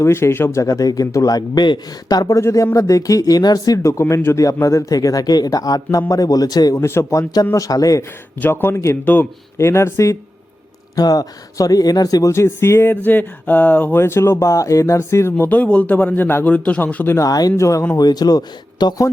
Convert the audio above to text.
সেই সব জায়গা থেকে কিন্তু লাগবে। তারপরে যদি আমরা দেখি এনআরসির ডকুমেন্ট যদি আপনাদের থেকে থাকে, এটা 8 নম্বরে বলেছে 1955 সালে যখন কিন্তু NRC, sorry NRC বলছি, সিএ এর যে হয়েছিল বা এনআরসির মতোই বলতে পারেন যে নাগরিকত্ব সংশোধনী আইন যখন হয়েছিল তখন।